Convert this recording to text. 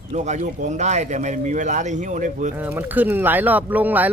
นกอายุกรงได้แต่ไม่มีเวลาได้หิ้วได้ฝึก เออมันขึ้นหลายรอบลงหลาย